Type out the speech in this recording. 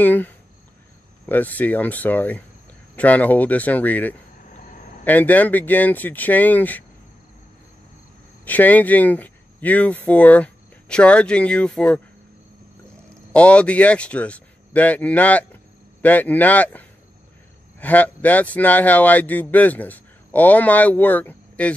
Let's see, I'm sorry. I'm trying to hold this and read it. And then begin to charging you for all the extras. That's not how I do business. All my work is